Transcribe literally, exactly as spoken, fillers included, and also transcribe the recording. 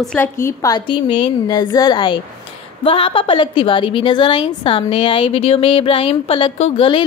खोसला की पार्टी में नजर आए। वहां पर पलक तिवारी भी नजर आई। सामने आई वीडियो में इब्राहिम पलक को गले।